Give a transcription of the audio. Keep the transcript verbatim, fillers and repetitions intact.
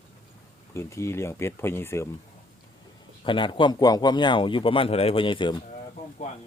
พื้นที่เลี้ยงเป็ดพ่อใหญ่เสริม ขนาดความกว้างความยาวอยู่ประมาณเท่าไหร่พ่อใหญ่เสริม เอ่อความกว้าง